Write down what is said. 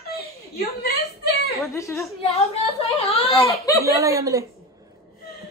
You missed it. What did she do? Yeah, I was gonna say hi. Oh, hola, Yamile.